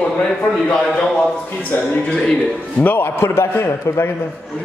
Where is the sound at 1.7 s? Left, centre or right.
Left.